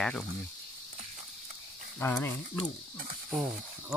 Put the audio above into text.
Cá rồi nhiều. À, anai, đủ. Ô.